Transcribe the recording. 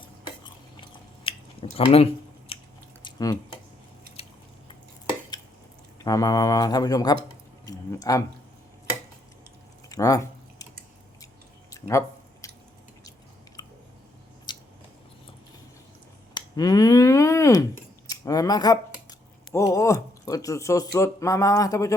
คำหนึ่ง มามามามาท่านผู้ชมครับ อ้ำ มา ครับ อร่อยมากครับ โอ้โหสดสดสดมามามาท่านผู้ชม